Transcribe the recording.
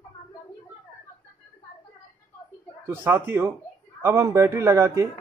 तो साथियों, अब हम बैटरी लगा के